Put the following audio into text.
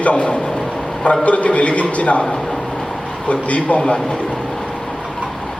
ప్రకృతి వెలిగించిన ఒక దీపం లాంటిది.